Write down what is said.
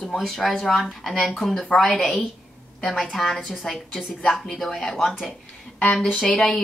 The moisturizer on, and then come the Friday, then my tan is just exactly the way I want it. The shade I